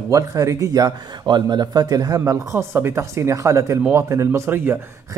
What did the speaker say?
والخارجية والملفات الهامة الخاصة بتحسين حالة المواطن المصري.